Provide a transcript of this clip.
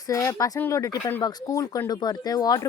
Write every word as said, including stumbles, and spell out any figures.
பசங்களோட tiffin box school கொண்டு போகிறது, வாட்டர்.